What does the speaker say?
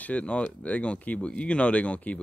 Shit and all, they gonna keep it. You know they gonna keep it.